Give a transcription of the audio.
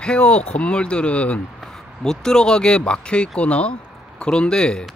폐허 건물들은 못 들어가게 막혀 있거나 그런데.